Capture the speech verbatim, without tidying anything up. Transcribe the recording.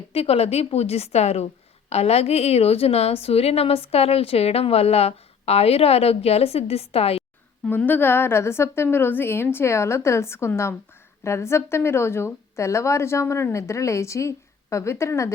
శక్తి కొలది పూజిస్తారు. అలాగే ఈ రోజున సూర్య నమస్కారాలు చేయడం వల్ల ఆయురారోగ్యాలు సిద్ధిస్తాయి. ముందుగా రథసప్తమి రోజు ఏం చేయాలో తెలుసుకుందాం. రథసప్తమి రోజు తెల్లవారుజామున నిద్ర లేచి పవిత్ర నది.